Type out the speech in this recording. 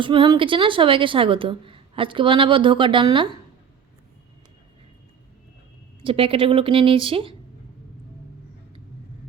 মৌসুমি home কিচেনে সবাইকে স্বাগত। আজকে বানাবো ধোকার ডালনা। যে প্যাকেটগুলো কিনে নিয়েছি।